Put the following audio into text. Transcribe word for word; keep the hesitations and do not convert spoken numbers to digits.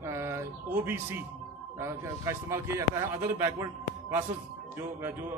O B C का इस्तेमाल किया जाता है। Other backward classes जो जो।